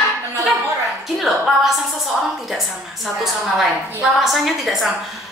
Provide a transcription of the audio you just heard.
Menolong orang. Gini loh, wawasan seseorang tidak sama satu sama lain. Wawasannya tidak sama.